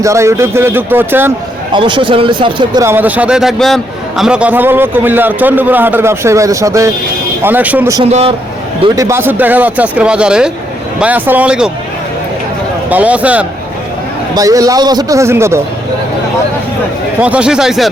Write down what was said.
যারা ইউটিউব থেকে যুক্ত হচ্ছেন অবশ্যই চ্যানেলটি সাবস্ক্রাইব করে আমাদের সাথেই থাকবেন। আমরা কথা বলবো কুমিল্লার চণ্ডীপুরা হাটের ব্যবসায়ী ভাইদের সাথে। অনেক সুন্দর সুন্দর দুইটি বাছুর দেখা যাচ্ছে আজকের বাজারে। ভাই আসসালামু আলাইকুম, ভালো আছেন? ভাই এই লাল বাছুরটা চাইছেন কত? 85 চাইছেন।